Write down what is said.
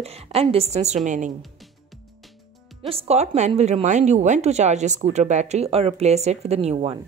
and distance remaining. Your Scotsman will remind you when to charge your scooter battery or replace it with a new one.